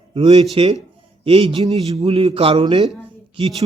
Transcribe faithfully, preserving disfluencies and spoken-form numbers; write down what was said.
রয়েছে। এই জিনিসগুলির কারণে কিছু।